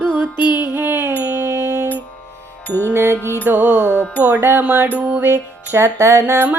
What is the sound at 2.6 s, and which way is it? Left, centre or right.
Music, left.